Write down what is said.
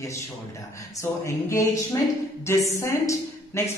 Shoulder. So engagement, descent. Next.